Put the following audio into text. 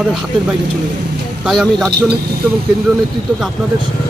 আমাদের হাতের বাইরে চলে যাবে। তাই আমি রাজ্য নেতৃত্ব এবং কেন্দ্রীয় নেতৃত্বকে আপনাদের